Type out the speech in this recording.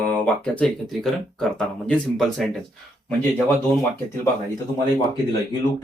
वाक्याचं एकत्रीकरण करताना, म्हणजे सिम्पल सेंटेन्स. म्हणजे जेव्हा दोन वाक्यातील, बघा, इथं तुम्हाला एक वाक्य दिलं, he look.